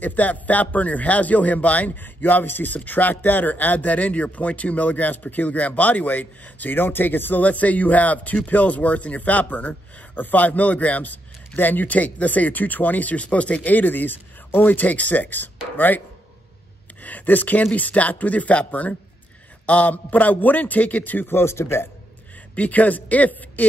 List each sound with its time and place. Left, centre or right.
0.0 s speech: left
7.4 s speech: left
13.7 s speech: left
17.0 s speech: left
22.6 s speech: left